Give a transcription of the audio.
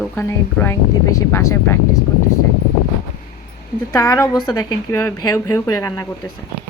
ওখানে ড্রয়িং দিবে, সে বাসায় প্র্যাকটিস করতেছে, কিন্তু তার অবস্থা দেখেন কিভাবে ভেউ ভেউ করে কান্না করতেছে।